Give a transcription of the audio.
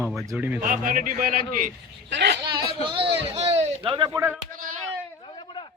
जोडी मित्रांनो. क्वालिटी बैलांची. जाऊ द्या पुढे, जाऊ द्या पुढे.